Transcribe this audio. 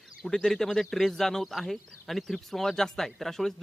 कुठेतरी त्यामध्ये ट्रेस जाणवत आहे आणि थ्रिप्स मावा जास्त आहे, तर अशा वेळेस.